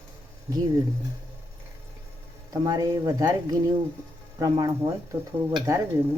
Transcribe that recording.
ઘી વેડવું. તમારે વધારે ઘીનું પ્રમાણ હોય તો થોડું વધારે વેડવું.